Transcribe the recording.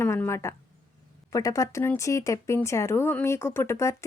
అనమాట. పుట్టపర్తి నుంచి తెప్పించారు. మీకు పుట్టపర్తి.